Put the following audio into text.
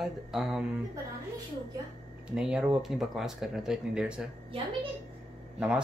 बनाना नहीं शुरू किया? नहीं यार, वो अपनी बकवास कर रहा था इतनी देर से। यार मैंने नमाज।